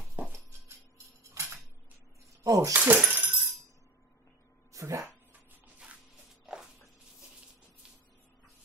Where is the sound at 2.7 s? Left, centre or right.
Right.